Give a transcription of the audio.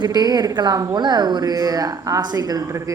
இருக்கலாம் போல் ஒரு ஆசைகள் இருக்குது.